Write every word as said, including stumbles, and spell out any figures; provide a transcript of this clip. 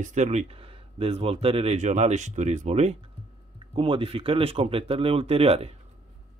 Ministerului Dezvoltării Regionale și Turismului, cu modificările și completările ulterioare.